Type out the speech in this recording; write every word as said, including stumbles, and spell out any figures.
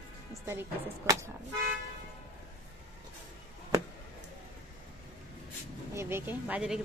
इस तरीके से इसको झाड़ो। ये देखें बाजरे के।